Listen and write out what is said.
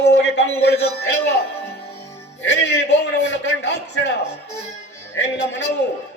ಹೋಗಿ ಕಂಗೊಳಿಸುತ್ತಿರುವ ಈ ಭುವನವನ್ನು ಕಂಡಾಕ್ಷಣ ಎನ್ನ ಮನವು.